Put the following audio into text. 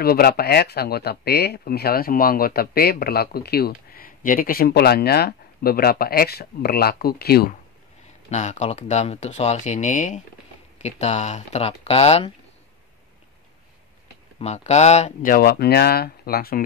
Beberapa X anggota P, pemisalan semua anggota P berlaku Q. Jadi kesimpulannya beberapa X berlaku Q. Nah, kalau dalam bentuk soal sini kita terapkan, maka jawabnya langsung.